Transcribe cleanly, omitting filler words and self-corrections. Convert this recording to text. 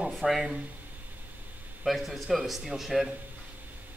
Frame, basically it's got the steel shed.